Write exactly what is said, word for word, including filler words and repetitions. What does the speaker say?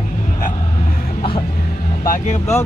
बाकी ब्लॉग।